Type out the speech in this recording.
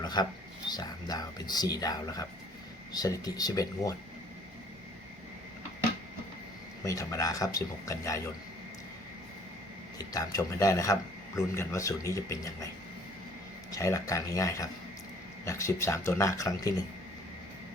แล้วครับ3ดาวเป็น4ดาวแล้วครับ สถิติ 11 งวด ไม่ธรรมดาครับ 16 กันยายน ติดตามชมกันได้นะครับลุ้นกันว่าสูตรนี้จะเป็นยังไง ใช้หลักการง่ายๆครับ หลัก 13 ตัวหน้าครั้งที่ 1